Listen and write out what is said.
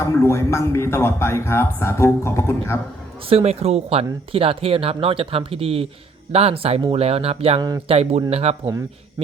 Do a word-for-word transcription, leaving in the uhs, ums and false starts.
ำรวยมั่งมีตลอดไปครับ สาธุขอบพระคุณครับ ซึ่งแม่ครูขวัญธิดาเทพนะครับ นอกจากทำพิธีด้านสายมูแล้วนะครับ ยังใจบุญนะครับผม.